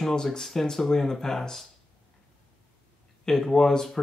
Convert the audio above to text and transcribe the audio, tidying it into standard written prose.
Extensively in the past. It was